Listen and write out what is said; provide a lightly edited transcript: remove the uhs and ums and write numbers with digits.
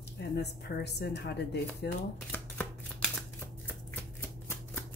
And this person, how did they feel?